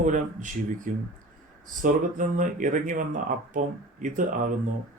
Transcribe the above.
മൂലം ജീവിക്കും. സ്വർഗത്തിൽ നിന്ന് ഇറങ്ങി വന്ന അപ്പം ഇത് ആകുന്നു.